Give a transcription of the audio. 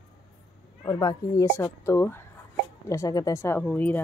और बाकी ये सब तो जैसा का तैसा हो ही रहा।